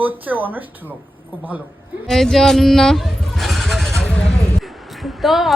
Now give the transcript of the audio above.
হচ্ছে অনেস্ট লোক, খুব ভালো। এই যে অনন্যা। তো।